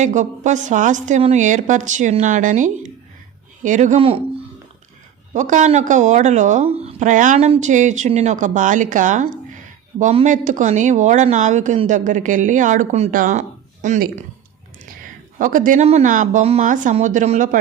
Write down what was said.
గొప్ప స్వాస్థ్యమును ఏర్పరిచి ఉన్నాడని ఎరుగము. ఒకానొక ఓడలో ప్రయాణం చేయుచుండిన ఒక బాలిక బొమ్మ ఎత్తుకొని ఓడ నావికుని దగ్గరికి వెళ్ళి ఆడుకుంటా ఉంది. ఒక దినమున బొమ్మ సముద్రంలో.